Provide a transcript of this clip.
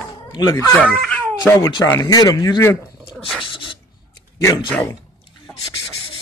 Look at Trouble. Trouble trying to hit him. You see him? Get him, Trouble.